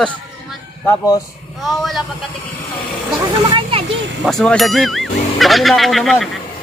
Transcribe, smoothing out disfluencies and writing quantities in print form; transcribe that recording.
Tapos, Mawawala pagkatingin sa Baka sumakay sa jeep. Baka sumakay sa jeep. Baka ninakaw naman.